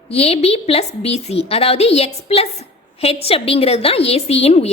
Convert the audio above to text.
AB plus BC, அதாவது X plus H அப்படிங்கிறது தான் ஏசியின் உயரம்.